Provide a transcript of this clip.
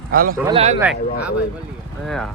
હાલો. ભલે હાલ ભાઈ. હા ભાઈ, ભલે. હા.